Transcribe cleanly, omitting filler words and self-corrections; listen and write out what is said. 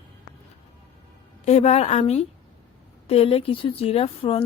এবার আমি তেলে কিছু জিরা ফোড়ন।